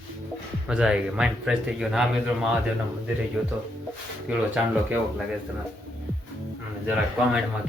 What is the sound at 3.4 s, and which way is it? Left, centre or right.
Speech, centre.